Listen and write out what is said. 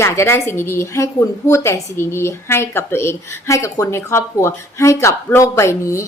อยากจะได้สิ่งดีๆให้คุณพูดแต่สิ่งดีๆให้กับตัวเอง ให้กับคนในครอบครัว ให้กับโลกใบนี้